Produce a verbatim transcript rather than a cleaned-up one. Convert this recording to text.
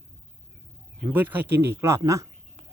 เห็นบึดค่อยกินอีกรอบเนาะ